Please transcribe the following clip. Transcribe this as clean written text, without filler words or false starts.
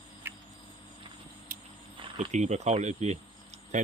จะกินไปเข้าเลย FC